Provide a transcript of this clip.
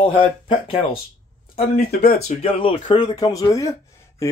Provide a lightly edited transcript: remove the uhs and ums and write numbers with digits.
All had pet kennels underneath the bed. So you've got a little critter that comes with you.